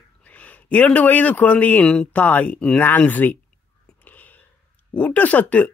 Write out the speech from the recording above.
2 வயது குழந்தையின் தாய் நான்சி. ஊட்டச்சத்து.